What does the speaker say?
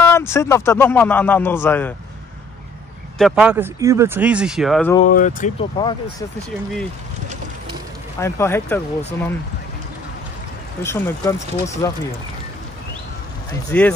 Ganz hinten auf der nochmal eine andere Seite. Der Park ist übelst riesig hier. Also Treptower Park ist jetzt nicht irgendwie ein paar Hektar groß, sondern ist schon eine ganz große Sache hier. Ein sehr,